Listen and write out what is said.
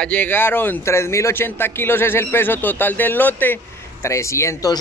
Llegaron, 3080 kilos es el peso total del lote. 300.